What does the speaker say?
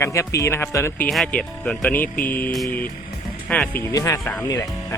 กันแค่ปีนะครับ ตอนนั้นปี 57 ส่วนตัวนี้ปี 54 หรือ 53 นี่แหละนะ